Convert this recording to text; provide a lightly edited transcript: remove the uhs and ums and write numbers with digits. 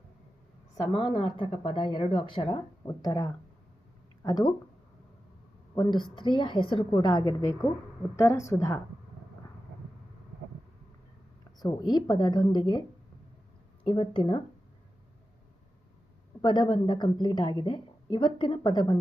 ಸಮಾನಾರ್ಥಕ ಪದ ಎರಡು ಅಕ್ಷರ ಉತ್ತರ. ಅದು ಒಂದು ಸ್ತ್ರೀಯ ಹೆಸರು ಕೂಡ ಆಗಿರಬೇಕು. ಉತ್ತರ ಸುಧಾ. ಸೊ ಈ ಪದದೊಂದಿಗೆ ಇವತ್ತಿನ ಪದಬಂಧ ಕಂಪ್ಲೀಟ್ ಆಗಿದೆ. ಇವತ್ತಿನ ಪದಬಂಧ.